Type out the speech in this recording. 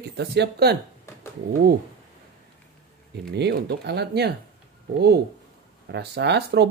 Kita siapkan. Ini untuk alatnya. Rasa stroberi.